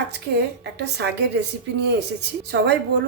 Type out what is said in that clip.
আজকে একটা শাকের রেসিপি নিয়ে এসেছি। সবাই বলুন।